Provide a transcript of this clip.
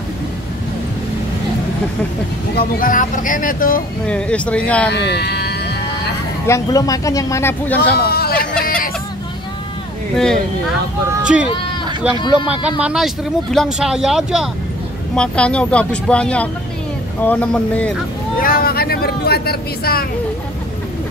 Muka-muka lapar kayaknya tuh. Nih istrinya nih. Yang belum makan yang mana, Bu? Yang sana. Oh, lemes. Nih. Ci, yang belum makan mana istrimu bilang saya aja. Makannya udah habis banyak. Oh, nemenin. Ya, makannya berdua terpisah.